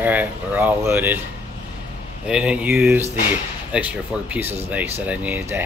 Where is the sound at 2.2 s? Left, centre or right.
Centre.